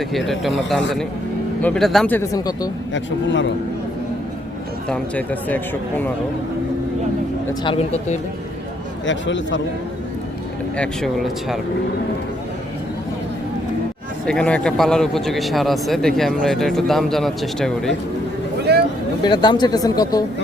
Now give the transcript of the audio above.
দেখি এটা একটু আমরা দাম জানি। এটার দাম চাইতেছেন কত? 115। দাম চাইতেছে 115। এটা ছাড়বেন কত হইলে? 100 হলে ছাড়বো। 100 হলে ছাড়বেন। এখানেও একটা পালার উপযোগী সার আছে, দেখি আমরা এটা একটু দাম জানার চেষ্টা করি। এটার দাম চাইতেছেন কত?